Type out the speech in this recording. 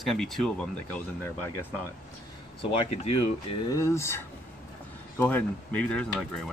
Gonna be two of them that goes in there, but I guess not. So what I could do is go ahead and maybe there's another gray one.